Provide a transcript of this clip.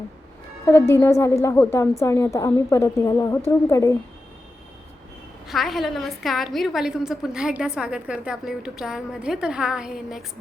तर डिनर झालेला होता आमचा आणि आता आम्ही परत निघालो आहोत रूमकडे. हाय, हॅलो, नमस्कार. मी रुपाली तुमचं पुन्हा एकदा स्वागत करते आपल्या यूट्यूब चॅनलमध्ये. तर हा आहे नेक्स्ट.